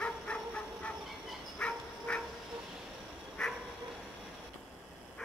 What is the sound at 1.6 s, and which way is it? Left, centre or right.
Dog, centre.